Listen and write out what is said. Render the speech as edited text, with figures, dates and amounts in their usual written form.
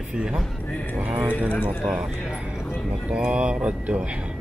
فيها. وهذا المطار، مطار الدوحة.